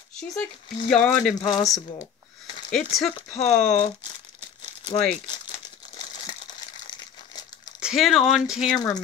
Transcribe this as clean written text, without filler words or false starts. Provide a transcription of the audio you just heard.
She's like beyond impossible. It took Paul like 10 on-camera